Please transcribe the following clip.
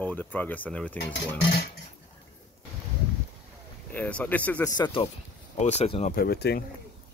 How the progress and everything is going on. Yeah, so this is the setup. I was setting up everything.